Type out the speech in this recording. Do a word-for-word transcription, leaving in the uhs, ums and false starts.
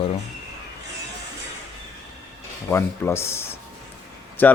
One plus.